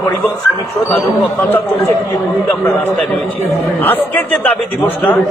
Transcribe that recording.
পরিবহন শ্রমিক সহ তাদের উপর অত্যাচার চলছে, এগুলির বিরুদ্ধে আমরা রাস্তায় নেমেছি। আজকের যে দাবি দিবসটা,